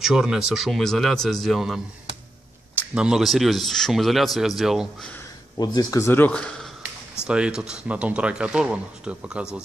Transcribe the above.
Черная все, шумоизоляция сделана. Намного серьезнее шумоизоляцию я сделал. Вот здесь козырек стоит, тут на том траке оторван, что я показывал.